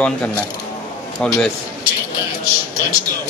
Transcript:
On करना है always.